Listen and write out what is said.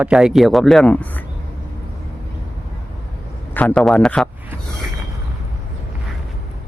ใจเกี่ยวกับเรื่อง ทานตะวันนะครับ